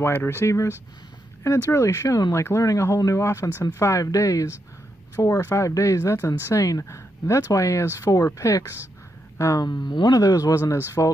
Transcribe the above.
Wide receivers. And it's really shown, like, learning a whole new offense in 5 days, 4 or 5 days, that's insane. That's why he has 4 picks. One of those wasn't his fault.